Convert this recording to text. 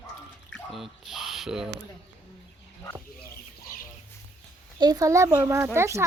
আচ্ছা। এইফালে বৰমাহঁতে।